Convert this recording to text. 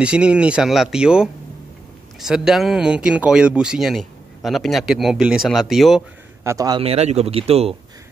Di sini Nissan Latio sedang mungkin koil businya nih, karena penyakit mobil Nissan Latio atau Almera juga begitu.